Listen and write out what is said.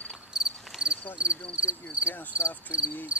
I thought you don't get your cast off to the